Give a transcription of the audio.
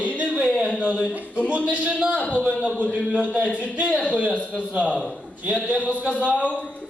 І не вигнали. Тому тишина повинна бути в бібліотеці. Тихо, я сказав. Чи я тихо сказав?